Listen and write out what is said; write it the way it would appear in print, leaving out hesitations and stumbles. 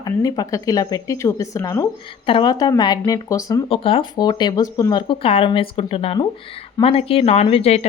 అన్ని పక్కకి ఇలా పెట్టి చూపిస్తున్నాను. తర్వాత మ్యాగ్నెట్ కోసం ఒక 4 టేబుల్ స్పూన్ వరకు కారం వేసుకుంటున్నాను. మనకి non veg item.